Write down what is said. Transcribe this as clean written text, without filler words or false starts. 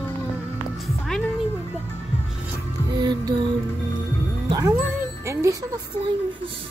Finally we're back. And I want, and they said the flying.